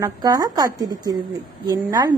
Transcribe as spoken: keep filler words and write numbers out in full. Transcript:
உனக்காக காத்திருக்கிறது. என்னால்.